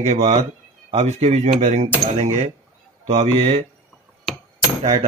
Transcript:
के बाद अब इसके बीच में बेरिंग डालेंगे तो अब ये टाइट।